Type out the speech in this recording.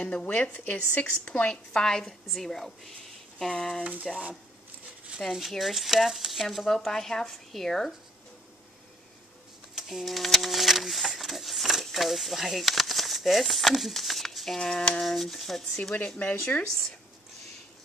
And the width is 6.50. And then here's the envelope I have here. And let's see, it goes like this. And let's see what it measures.